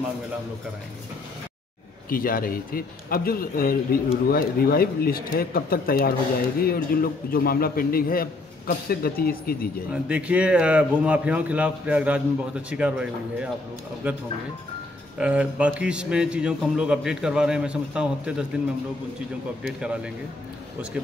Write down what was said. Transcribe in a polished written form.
माघ मेला हम लोग कराएंगे। की जा रही थी। अब जो रिवाइव लिस्ट है कब तक तैयार हो जाएगी और जो लोग जो मामला पेंडिंग है अब कब से गति इसकी दी जाएगी? देखिए, भूमाफियाओं के खिलाफ प्रयागराज में बहुत अच्छी कार्रवाई हुई है, आप लोग अवगत होंगे। बाकी इसमें चीज़ों को हम लोग अपडेट करवा रहे हैं। मैं समझता हूँ हफ्ते 10 दिन में हम लोग उन चीज़ों को अपडेट करा लेंगे। उसके।